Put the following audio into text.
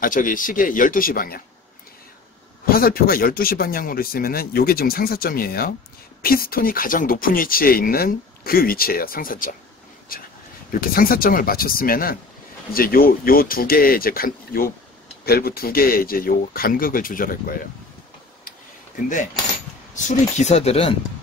아, 저기 시계 12시 방향. 화살표가 12시 방향으로 있으면은 요게 지금 상사점이에요. 피스톤이 가장 높은 위치에 있는 그 위치예요. 상사점. 자, 이렇게 상사점을 맞췄으면은 이제 요 두 개의 이제 요 밸브 두 개의 이제 요 간극을 조절할 거예요. 근데 수리 기사들은